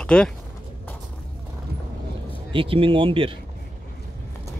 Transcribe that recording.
2011.